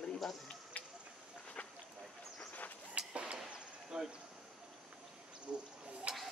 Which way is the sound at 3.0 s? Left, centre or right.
Right.